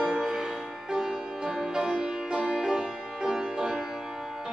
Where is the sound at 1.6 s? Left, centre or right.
Centre.